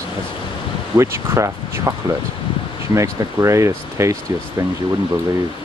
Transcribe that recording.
That's Witchcraft Chocolate. She makes the greatest, tastiest things you wouldn't believe.